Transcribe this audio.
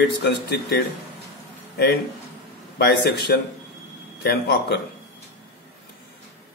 Gets constricted and bisection can occur.